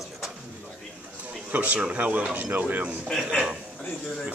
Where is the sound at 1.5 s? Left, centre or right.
Right.